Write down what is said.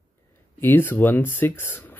is 16.